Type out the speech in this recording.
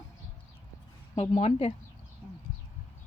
หมกหมอนเด้อ